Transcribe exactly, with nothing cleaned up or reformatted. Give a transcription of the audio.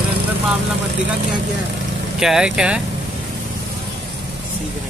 अंदर मामला मत दिखा, क्या क्या है क्या है क्या है? सीक्रेट।